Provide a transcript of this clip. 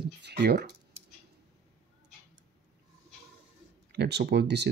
Here, let's suppose this